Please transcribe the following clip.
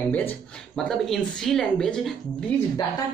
Language, मतलब in C language these data.